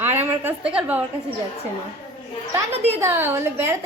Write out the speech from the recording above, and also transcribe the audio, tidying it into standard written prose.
আর আমার কাছ থেকে আর বাবার কাছে যাচ্ছে না। টাকা দিয়ে দাও, বলে বেড়াতে।